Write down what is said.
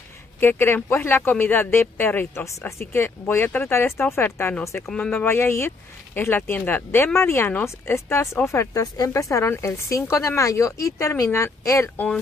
¿Qué creen? Pues la comida de perritos. Así que voy a tratar esta oferta. No sé cómo me vaya a ir. Es la tienda de Marianos. Estas ofertas empezaron el 5 de mayo y terminan el 11.